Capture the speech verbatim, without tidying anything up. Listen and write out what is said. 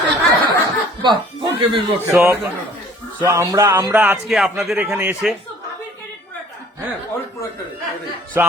বাহ, পক্ষে বিপক্ষে। সো সো আমরা আমরা আজকে আপনাদের এখানে এসে হ্যাঁ, অনেক পুরো। সো।